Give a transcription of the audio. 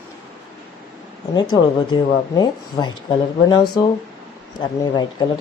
અને થોડો બધો એવો આપણે વ્હાઈટ કલર બનાવશું. આપણે વ્હાઈટ કલર.